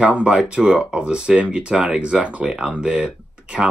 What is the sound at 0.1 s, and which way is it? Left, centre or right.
Speech, right.